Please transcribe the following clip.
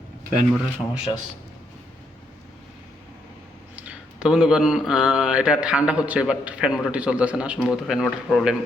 Fan মোটরের সমস্যা আছে। তো বন্ধুগণ, এটা ঠান্ডা হচ্ছে বাট ফ্যান মোটরটি চলতেছে না, সম্ভবত fan motor problem.